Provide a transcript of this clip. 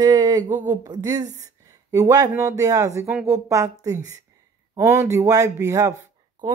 Say go dis im wife no dey house, e come go pack things on di wife behalf. Come.